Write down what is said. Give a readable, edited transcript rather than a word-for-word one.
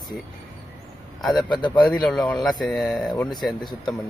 அதை இப்போ இந்த பகுதியில் உள்ளவங்கெல்லாம் ஒன்று சேர்ந்து சுத்தம் பண்ணி.